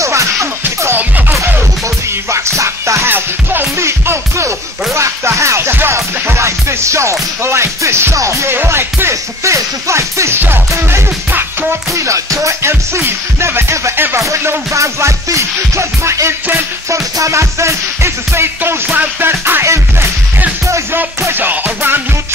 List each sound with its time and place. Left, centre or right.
0.0 s music: right
2.3 s music: right
3.1 s music: right
3.8 s music: right
14.1 s music: right
18.9 s music: right
19.6 s music: right
21.4 s music: right